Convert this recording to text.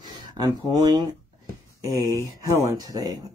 I'm pulling a Helen today.